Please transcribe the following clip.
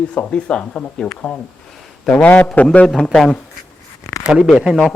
2ที่ 3 เข้ามาเกี่ยวข้อง แต่ว่าผมได้ทำการ calibrate ให้น้อง